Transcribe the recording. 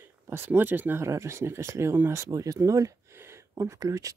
Посмотрит на градусник, если у нас будет 0, он включит.